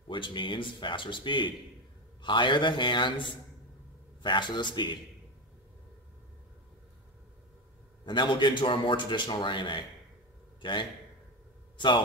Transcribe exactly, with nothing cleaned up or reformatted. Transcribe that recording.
Which means faster speed. Higher the hands, faster the speed. And then we'll get into our more traditional Reimei, okay? So.